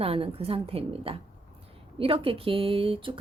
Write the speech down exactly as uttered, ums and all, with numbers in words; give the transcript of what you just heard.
그 상태입니다. 이렇게 길쭉.